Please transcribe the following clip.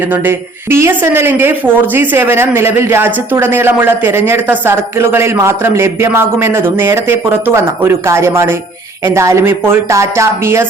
വരുന്നുണ്ട്. BSNLന്റെ 4G സേവനം നിലവിൽ രാജ്യത്തുടനീളമുള്ള തിരഞ്ഞെടുത്ത സർക്കിളുകളിൽ മാത്രം ലഭ്യമാകുമെന്നതും നേരത്തെ പുറത്തുവന്ന ഒരു കാര്യമാണ്. എന്തായാലും ഇപ്പോൾ ടാറ്റ BS.